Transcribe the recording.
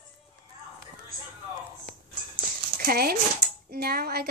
Okay, now I